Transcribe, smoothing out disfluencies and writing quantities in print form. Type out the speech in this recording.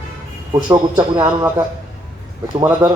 पुष्पगुच्छ कुणी आणू नका. तुम्हाला जर.